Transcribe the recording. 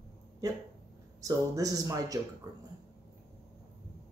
Yep. So this is my Joker Gremlin.